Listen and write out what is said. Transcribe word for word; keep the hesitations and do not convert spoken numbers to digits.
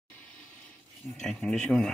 Okay, I'm just going to